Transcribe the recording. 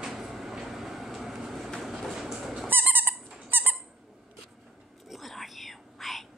What are you? Hey.